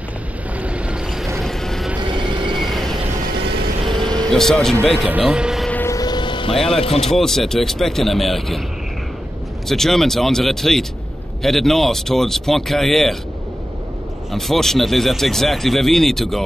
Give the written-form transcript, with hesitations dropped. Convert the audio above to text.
You're Sergeant Baker, no? My Allied control said to expect an American. The Germans are on the retreat, headed north towards Pointe Carrière. Unfortunately, that's exactly where we need to go.